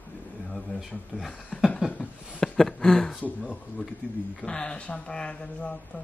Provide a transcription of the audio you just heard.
Vabbè, lasciamo perdere. Insomma, cosa vuoi che ti dica? Lasciamo perdere, esatto.